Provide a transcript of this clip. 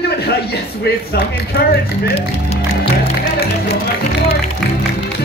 Do it. Yes, with some encouragement. Together, let's show our support.